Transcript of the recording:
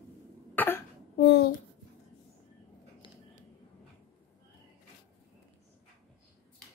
Nih.